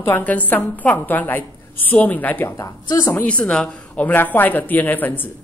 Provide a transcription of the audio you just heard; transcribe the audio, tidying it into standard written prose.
端跟3 prime 端来说明来表达，这是什么意思呢？我们来画一个 DNA 分子。